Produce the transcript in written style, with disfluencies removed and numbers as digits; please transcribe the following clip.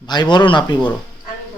ভাই বড় না আপনি বড়? আমি।